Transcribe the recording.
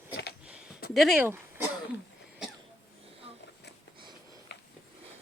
Dire oh.